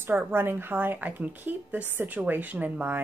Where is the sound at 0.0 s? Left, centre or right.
Right.